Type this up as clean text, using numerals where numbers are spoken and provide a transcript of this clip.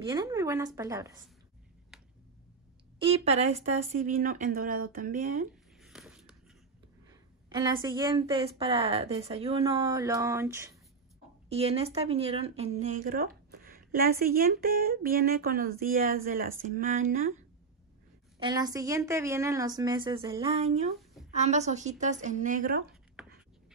Vienen muy buenas palabras. Y para esta sí vino en dorado también. En la siguiente es para desayuno, lunch. Y en esta vinieron en negro. La siguiente viene con los días de la semana. En la siguiente vienen los meses del año. Ambas hojitas en negro.